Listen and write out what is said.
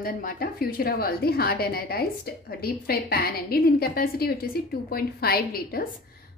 అనమాట ఫ్యూచరా వాళ్ళది hard anodized deep fry pan అండి. దీని కెపాసిటీ వచ్చేసి 2.5 లీటర్స్.